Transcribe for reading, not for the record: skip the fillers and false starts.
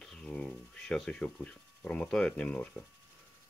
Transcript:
Сейчас еще пусть промотает немножко.